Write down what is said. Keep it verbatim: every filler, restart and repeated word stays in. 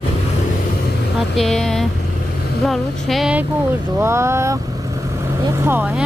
À chị lo lúc chế cô rùa ít khỏi.